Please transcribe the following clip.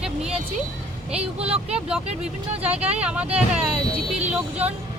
নিয়েছি। এই উপলক্ষে ব্লকের বিভিন্ন জায়গায় আমাদের জিপির লোকজন।